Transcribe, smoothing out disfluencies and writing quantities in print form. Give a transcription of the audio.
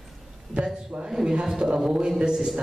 That's why we have to avoid the system.